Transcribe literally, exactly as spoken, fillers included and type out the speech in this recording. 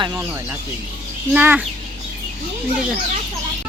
মনে হয় নাকি? না।